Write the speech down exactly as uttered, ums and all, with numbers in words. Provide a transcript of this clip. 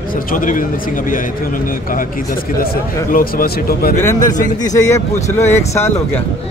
Sir, Chaudhary Virendra Singh अभी आए थे, उन्होंने कहा कि दस की दस लोकसभा सीटों पर। वीरेंद्र सिंह जी से ये पूछ लो, एक साल हो गया।